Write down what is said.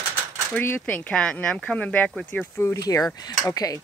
What do you think, Cotton? I'm coming back with your food here. Okay.